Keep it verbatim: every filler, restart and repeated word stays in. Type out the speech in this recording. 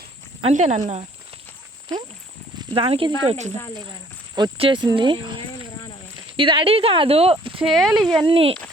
అంతేనన్నా? దానికి ఇది వచ్చింది, వచ్చేసింది. ఇది అడవి కాదు, చేలు ఇవన్నీ.